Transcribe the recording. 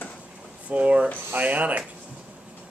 For ionic.